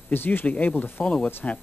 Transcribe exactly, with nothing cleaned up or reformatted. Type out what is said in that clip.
is usually able to follow what's happening.